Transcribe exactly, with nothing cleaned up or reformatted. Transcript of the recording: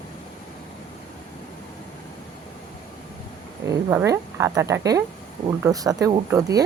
এইভাবে হাতাটাকে উল্টোর সাথে উল্টো দিয়ে।